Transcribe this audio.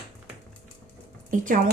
এই চামচ।